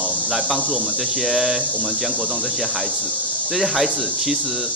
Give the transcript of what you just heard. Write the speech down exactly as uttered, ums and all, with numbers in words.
来帮助我们这些我们吉安国中这些孩子。这些孩子其实。